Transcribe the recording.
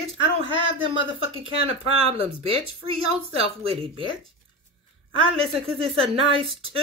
I don't have them motherfucking kind of problems, bitch. Free yourself with it, bitch. I listen because it's a nice tune.